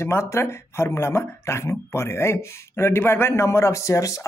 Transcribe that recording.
मात्र फर्मुलामा राख्नु पर्यो है। र divide by number of shares।